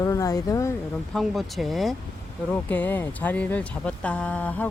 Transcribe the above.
이런 아이들, 이런 팡보체 이렇게 자리를 잡았다 하고.